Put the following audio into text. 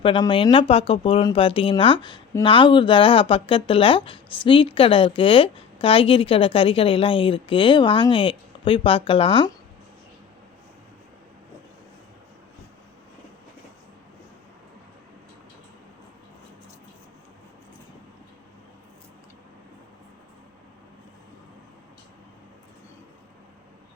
இப்போ நம்ம என்ன பார்க்க போகிறோம்னு பார்த்தீங்கன்னா, நாகூர் தர்கா பக்கத்தில் ஸ்வீட் கடை இருக்குது, காய்கறி கடை, கறி கடையெல்லாம் இருக்குது. வாங்க போய் பார்க்கலாம்.